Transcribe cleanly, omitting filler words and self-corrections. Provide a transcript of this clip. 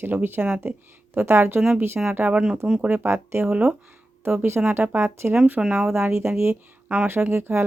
বিছানাতে। তো তার জন্য বিছানাটা আবার নতুন করে পাততে হলো। তো বিছানাটা পাতছিলাম, সোনাও দাঁড়িয়ে দাঁড়িয়ে আমার সঙ্গে খেলা।